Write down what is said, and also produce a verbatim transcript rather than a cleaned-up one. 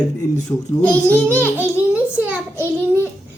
Elini soktun oğlum sen Elini buraya. Elini şey yap. Elini.